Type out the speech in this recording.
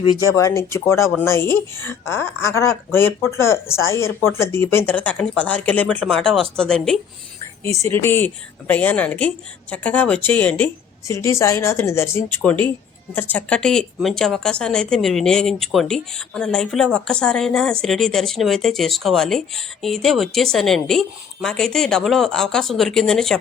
విజయవాడ నుంచి కూడా ఉన్నాయి. అక్కడ ఎయిర్పోర్ట్లో, సాయి ఎయిర్పోర్ట్లో దిగిపోయిన తర్వాత అక్కడి నుంచి 16 కిలోమీటర్ల మాట వస్తుందండి. ఈ షిరిడి ప్రయాణానికి చక్కగా వచ్చేయండి. షిరిడి సాయినాథుని దర్శించుకోండి. ఇంత చక్కటి మంచి అవకాశాన్ని అయితే మీరు వినియోగించుకోండి. మన లైఫ్లో ఒక్కసారైనా షిరిడి దర్శనం అయితే చేసుకోవాలి. ఇదే వచ్చేసానండి. మాకైతే డబుల్ అవకాశం దొరికిందని.